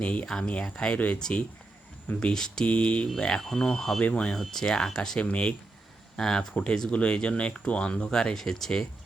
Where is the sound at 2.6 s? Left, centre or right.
Left.